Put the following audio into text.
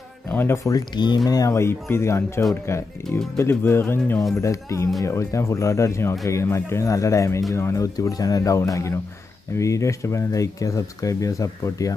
അവന്റെ ഫുൾ ടീമിനെ ഞാൻ വൈപ്പ് ചെയ്ത് കാണിച്ചു കൊടുക്കുക. ഇവർ വെറും നോബിടെ ടീം. ഒരുത്തൻ ഫുള്ളായിട്ട് അടിച്ച് നോക്കി, മറ്റൊരു നല്ല ഡാമേജ് അവനെ കുത്തി പിടിച്ചാണ് ഡൗൺ ആക്കിനു. വീഡിയോ ഇഷ്ടപ്പെടുന്ന ലൈക്ക് ചെയ്യുക, സബ്സ്ക്രൈബ് ചെയ്യുക, സപ്പോർട്ട് ചെയ്യുക.